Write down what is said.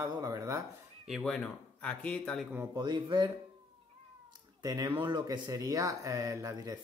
La verdad. Y bueno, aquí, tal y como podéis ver, tenemos lo que sería la dirección.